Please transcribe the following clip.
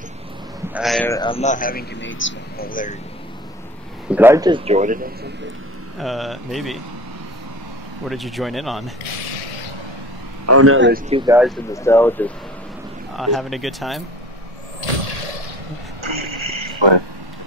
I'm not having grenades now. Oh, there you go. Did I just join in on something? Maybe. What did you join in on? Oh no, there's two guys in the cell just having a good time? What?